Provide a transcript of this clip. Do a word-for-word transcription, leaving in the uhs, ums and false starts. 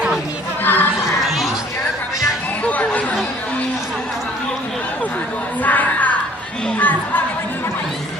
ใช่ค่ะค่ะสำหรับในวันนี้นะคะ